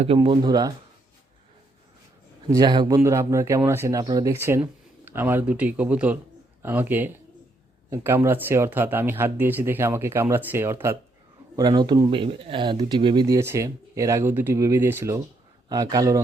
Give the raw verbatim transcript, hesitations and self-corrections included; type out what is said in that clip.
বন্ধুরা, যাই হোক বন্ধুরা, আপনারা কেমন আছেন? আপনারা দেখছেন আমার দুটি কবুতর আমাকে কামড়াচ্ছে, অর্থাৎ আমি হাত দিয়েছি দেখে আমাকে কামড়াচ্ছে, অর্থাৎ ওরা নতুন দুটি বেবি দিয়েছে। এর আগেও দুটি বেবি দিয়েছিল কালো রঙ।